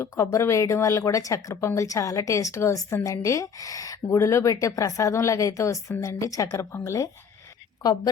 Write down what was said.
కొబ్బరి వేయడం వల్ల కూడా చక్కెర పొంగల్ చాలా టేస్ట్గా వస్తుందండి. గుడిలో పెట్టే ప్రసాదం లాగా అయితే వస్తుందండి చక్కెర పొంగలి. కొబ్బరి.